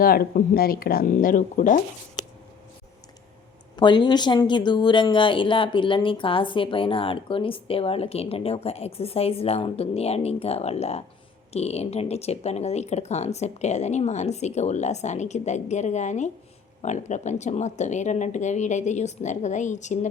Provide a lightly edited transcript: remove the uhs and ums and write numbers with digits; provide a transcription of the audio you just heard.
ఆడుకుంటున్నారు ఇక్కడ అందరూ కూడా. పొల్యూషన్కి దూరంగా ఇలా పిల్లల్ని కాసేపైనా ఆడుకొనిస్తే వాళ్ళకి ఏంటంటే ఒక ఎక్సర్సైజ్లా ఉంటుంది. అండ్ ఇంకా వాళ్ళకి ఏంటంటే చెప్పాను కదా ఇక్కడ కాన్సెప్టే అదని, మానసిక ఉల్లాసానికి దగ్గరగానే వాళ్ళ ప్రపంచం మొత్తం వేరన్నట్టుగా వీడైతే చూస్తున్నారు కదా ఈ చిన్న.